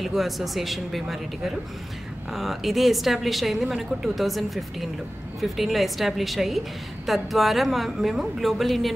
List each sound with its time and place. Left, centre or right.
0.0 s a woman's voice: centre